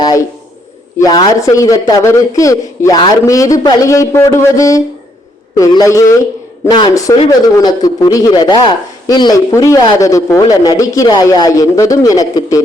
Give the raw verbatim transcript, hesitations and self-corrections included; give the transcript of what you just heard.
யார் செய்த தவறுக்கு யார் மீது பழியை போடுவது? பிள்ளையே, நான் சொல்வது உனக்கு புரிகிறதா, இல்லை புரியாதது போல நடிக்கிறாயா என்பதும் எனக்கு தெரியும்.